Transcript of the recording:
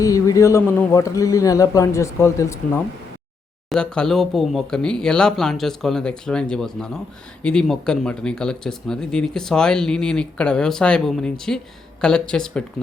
ఈ వీడియోలో మనం వాటర్ లిల్లీని ఎలా ప్లాంట్ చేసుకోవాలో తెలుసుకుందాం. లేదా కలువ పువ్వు మొక్కని ఎలా ప్లాంట్ చేసుకోవాలనేది ఎక్స్ప్లెయిన్ చేయబోతున్నాను. ఇది మొక్క అనమాట నేను కలెక్ట్ చేసుకున్నది. దీనికి సాయిల్ని నేను ఇక్కడ వ్యవసాయ భూమి నుంచి కలెక్ట్ చేసి పెట్టుకున్నాను.